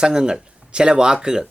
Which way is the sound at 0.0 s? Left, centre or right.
Centre.